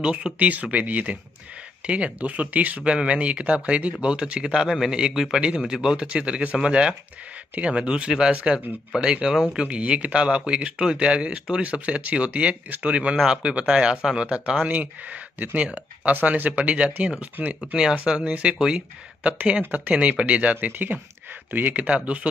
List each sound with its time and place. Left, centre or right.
0.0 s speech: centre
9.6 s speech: centre
15.3 s speech: right
19.6 s speech: right